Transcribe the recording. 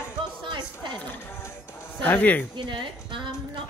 I've got size 10. So, Have you? You know, I'm not.